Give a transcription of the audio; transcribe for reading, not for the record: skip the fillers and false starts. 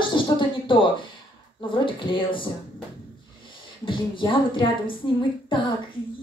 Что что-то не то, но вроде клеился. Блин, я вот рядом с ним и так.